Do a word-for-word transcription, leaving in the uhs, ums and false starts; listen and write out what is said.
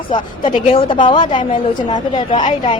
ဆိုတော့တကယ်ကိုသဘာဝအတိုင်းပဲလိုချင်တာဖြစ်တဲ့အတွက်အဲ့ဒီအတိုင်း။